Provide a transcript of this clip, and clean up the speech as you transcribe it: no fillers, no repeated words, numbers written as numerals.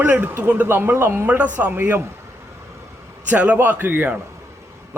എടുത്തുകൊണ്ട് നമ്മൾ നമ്മളുടെ സമയം ചെലവാക്കുകയാണ്.